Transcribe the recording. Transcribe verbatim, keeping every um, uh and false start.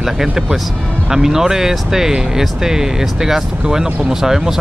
La gente pues aminore este, este, este gasto que, bueno, como sabemos.